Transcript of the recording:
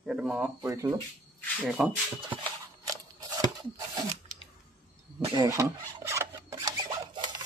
এইটো মই কৰি থ'লোঁ। এইখন।